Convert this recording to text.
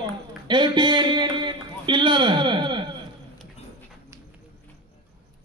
18-11.